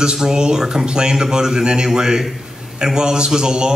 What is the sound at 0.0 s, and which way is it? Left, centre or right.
A man's voice, right.